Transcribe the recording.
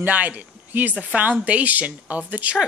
United. He is the foundation of the church.